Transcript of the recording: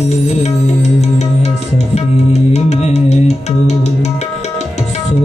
है सफी मैं तो।